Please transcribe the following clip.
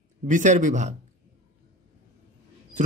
বিচার বিভাগ।